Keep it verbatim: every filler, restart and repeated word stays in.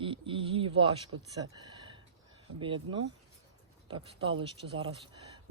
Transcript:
І, і їй важко це видно. Так стало, що зараз.